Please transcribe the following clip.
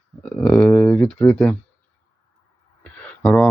Відкрити раму.